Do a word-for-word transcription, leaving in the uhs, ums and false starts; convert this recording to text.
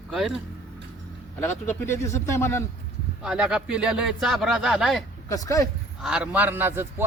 काय रे, आला का तुझा पिल्या दिसत नाही म्हणून? आल्या का पिल्याला चाबरा झालाय. कस काय? आर मारणाच.